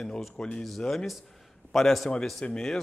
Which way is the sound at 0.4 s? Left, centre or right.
Centre.